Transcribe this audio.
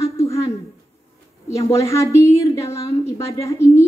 Tuhan yang boleh hadir dalam ibadah ini.